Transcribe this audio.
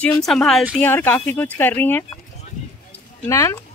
संभालती हैं और काफ़ी कुछ कर रही हैं। मैम।